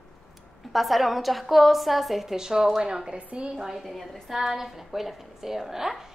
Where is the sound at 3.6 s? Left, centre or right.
Centre.